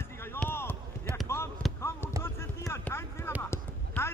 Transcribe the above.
Ja, komm, komm und konzentrieren, keinen Fehler machen.